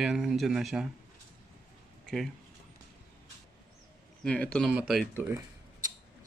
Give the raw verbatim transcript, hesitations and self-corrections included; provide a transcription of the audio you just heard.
Ayan, nandiyan na siya. Okay. Ito namatay ito eh.